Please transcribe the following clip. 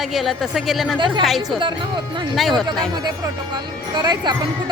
गेलं, तसं गेल्यानंतर तशी आपली काहीच होत सुधारणा होत नाही. नाही होत, नाही होत. शौचालयामध्ये प्रोटोकॉल करायचा पण कुठं.